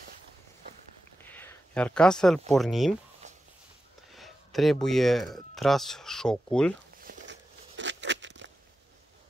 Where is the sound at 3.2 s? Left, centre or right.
Right.